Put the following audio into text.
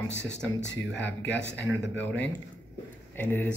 System to have guests enter the building, and it is.